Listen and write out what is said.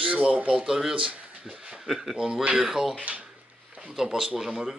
Слава Полтавец, он выехал, ну там по схожим.